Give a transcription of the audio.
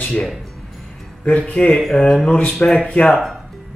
CE, perché non rispecchia